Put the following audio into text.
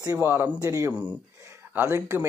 அஸ்திவாரம் தெரியும். அதுக்கு.